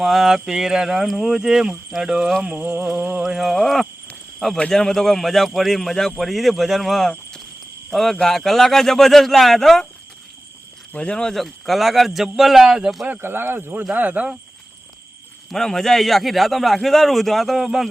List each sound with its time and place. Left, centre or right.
0.0 s speech: centre
2.6 s speech: right
3.2 s a man's voice: centre
10.9 s speech: left
11.3 s a man's voice: centre
13.2 s speech: right
13.9 s speech: right
15.4 s a man's voice: centre